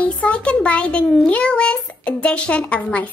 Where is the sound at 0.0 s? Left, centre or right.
Centre.